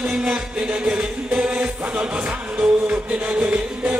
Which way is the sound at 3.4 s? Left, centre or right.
Right.